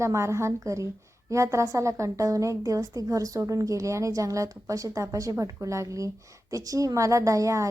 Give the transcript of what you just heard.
मारहाण करी. ह्या त्रासाला कंटाळून एक दिवस ती घर सोडून गेली आणि जंगलात उपाशी तापाशी भटकू लागली. तिची मला दया.